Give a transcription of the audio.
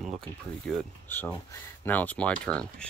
Looking pretty good. So now it's my turn.